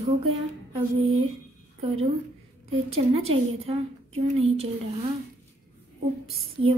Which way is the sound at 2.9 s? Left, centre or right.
Centre.